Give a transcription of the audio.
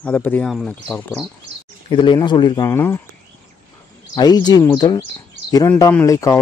அதை பற்றி தான் நம்ம பார்க்க போகிறோம். இதில் என்ன சொல்லியிருக்காங்கன்னா, ஐஜி முதல் இரண்டாம் நிலை காவல்.